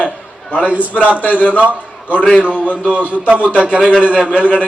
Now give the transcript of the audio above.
ಬಹಳ ಇನ್ಸ್ಪೈರ್ ಆಗ್ತಾ ಇದ್ರೇನೋ ಗೌಡ್ರಿ, ಒಂದು ಸುತ್ತಮುತ್ತ ಕೆರೆಗಳಿದೆ, ಮೇಲ್ಗಡೆ.